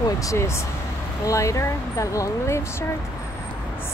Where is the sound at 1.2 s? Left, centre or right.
Left.